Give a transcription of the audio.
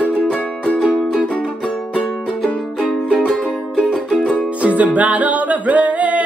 She's a battle of